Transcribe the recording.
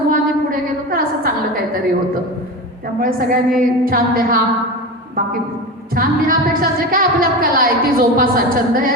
समूहाने पुढे गेलो तर असं चांगलं काहीतरी होतं. त्यामुळे सगळ्यांनी छान लिहा. बाकी छान लिहापेक्षा जे काय आपल्यात कला आहे ती जोपासा. छंद हे.